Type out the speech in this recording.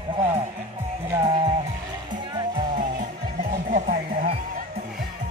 แล้วก็กีฬา บุคคลทั่วไปนะฮะ